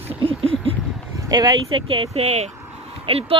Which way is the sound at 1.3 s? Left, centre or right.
Right.